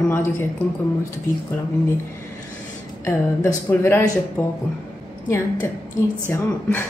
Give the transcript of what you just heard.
Armadio che è comunque molto piccola, quindi da spolverare c'è poco. Niente, iniziamo.